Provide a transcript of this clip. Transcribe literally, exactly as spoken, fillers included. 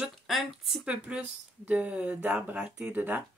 Un petit peu plus d'arbre à thé dedans.